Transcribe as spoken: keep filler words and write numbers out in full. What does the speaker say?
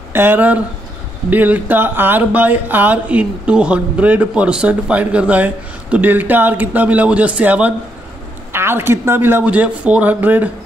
Error delta R by R into hundred percent find करना है। तो डेल्टा R कितना मिला मुझे? सेवन। Are कितना मिला मुझे? Four hundred.